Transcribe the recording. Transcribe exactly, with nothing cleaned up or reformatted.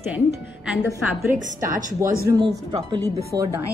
And the fabric starch was removed properly before dyeing.